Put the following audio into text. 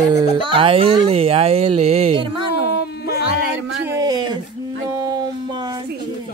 A L, A L, E. Hermano. No manches, no manches.